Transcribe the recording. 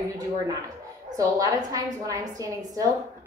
You do or not. So a lot of times when I'm standing still,